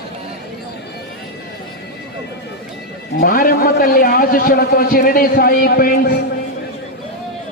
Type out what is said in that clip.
మారమ్మ తల్లి ఆశీస్సులతో షిరిడి సాయి పెయింట్స్.